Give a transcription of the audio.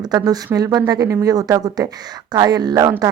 ಅದು ಸ್ಮೆಲ್ ಬಂದಾಗೆ ನಿಮಗೆ ಗೊತ್ತಾಗುತ್ತೆ, ಕಾಯೆಲ್ಲ ಒಂಥರ.